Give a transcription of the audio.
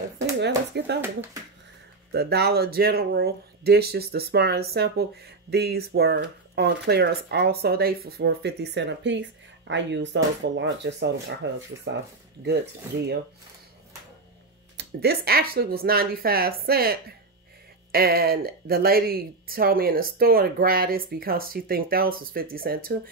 Let's see. Well, let's get the other one. The Dollar General dishes, the Smart and Simple. These were on clearance also. They were 50 cents a piece. I used those for lunch and so did my husband. So good deal. This actually was 95 cents. And the lady told me in the store to grab this because she think those was 50 cents too.